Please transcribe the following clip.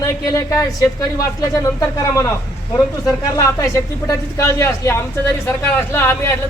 नाही केले काय, शेतकरी वाचल्याच्या नंतर करा म्हणावं. परंतु सरकारला आता शक्तीपीठाचीच काळजी असली. आमचं जरी सरकार असलं, आम्ही असलं.